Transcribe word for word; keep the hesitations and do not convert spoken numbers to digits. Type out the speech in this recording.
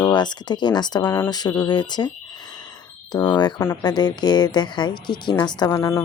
তো আজকে থেকেই নাস্তা বানানো শুরু হয়েছে। তো এখন আপনাদেরকে দেখাই কি কি নাস্তা বানানো।